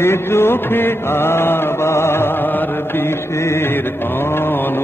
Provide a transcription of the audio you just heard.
চোখে আবার বিষের।